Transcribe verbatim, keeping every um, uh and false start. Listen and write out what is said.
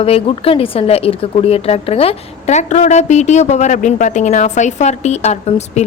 Good கண்டிஷனில் இருக்கக்கூடிய டிராக்டருங்க. டிராக்டரோட பிடிஓ பவர் அப்படின்னு பார்த்தீங்கன்னா five forty RPM speed.